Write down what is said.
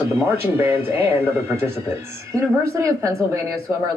Of the marching bands and other participants. University of Pennsylvania swimmer.